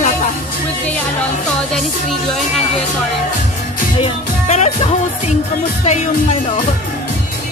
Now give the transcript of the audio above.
With Bea Alonzo, Dennis Trillo, and Andrea Torres. Ayun. Pero sa hosting, kamusta yung ano?